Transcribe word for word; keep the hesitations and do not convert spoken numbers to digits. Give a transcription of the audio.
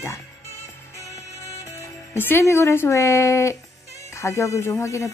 씨엠이 거래소의 가격을 좀 확인해.